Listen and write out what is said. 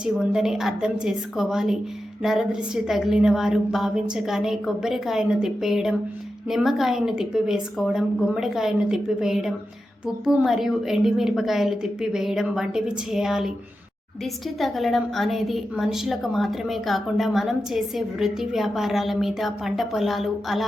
ఉందని అర్థం చేసుకోవాలి. నరదృష్టి తగిలిన వారు భావించగానే కొబ్బరికాయను తిప్పేయడం, నిమ్మకాయను తిప్పివేసుకోవడం, గుమ్మడికాయను తిప్పివేయడం, ఉప్పు మరియు ఎండుమిరపకాయలు తిప్పివేయడం వంటివి చేయాలి. దిష్టి తగలడం అనేది మనుషులకు మాత్రమే కాకుండా మనం చేసే వృత్తి వ్యాపారాల మీద, పంట పొలాలు అలా.